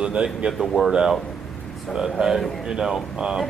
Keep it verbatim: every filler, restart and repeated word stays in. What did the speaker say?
Then they can get the word out Start that, hey, promoting it. you know, um,